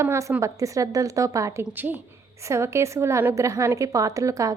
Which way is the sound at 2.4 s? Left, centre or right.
Right.